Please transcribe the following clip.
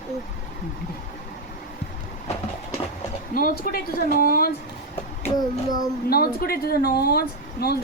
Knows कुठे तुझं? Knows, knows कुठे तुझं? Nose, nose.